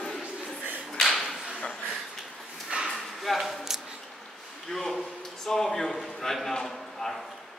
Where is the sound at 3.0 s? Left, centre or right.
Centre.